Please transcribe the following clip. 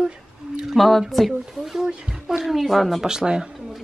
Молодцы. Ладно, пошла я.